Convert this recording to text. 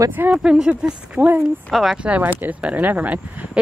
What's happened to this lens? Oh, actually I wiped it. It's better. Never mind.